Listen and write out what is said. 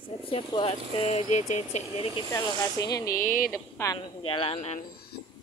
Siap-siap buat ke JCC. Jadi kita lokasinya di depan jalanan.